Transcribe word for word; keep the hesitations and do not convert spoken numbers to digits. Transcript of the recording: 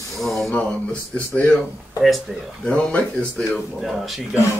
Oh no, it's Estelle. Estelle. They don't make Estelle no more. No, she gone.